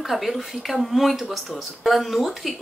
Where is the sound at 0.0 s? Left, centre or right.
Centre.